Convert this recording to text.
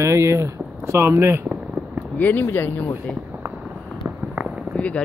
ये सामने। ये नहीं बजाएंगे मोटे, ये घर।